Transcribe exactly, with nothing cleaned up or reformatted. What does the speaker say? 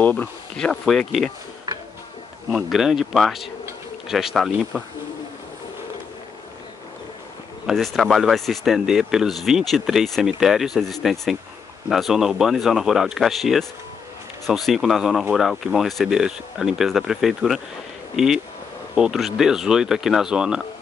Dobro, que já foi aqui, uma grande parte já está limpa. Mas esse trabalho vai se estender pelos vinte e três cemitérios existentes em, na zona urbana e zona rural de Caxias. São cinco na zona rural que vão receber a limpeza da prefeitura e outros dezoito aqui na zona.